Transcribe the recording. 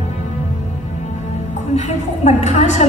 คุณให้พวกมันฆ่าฉัน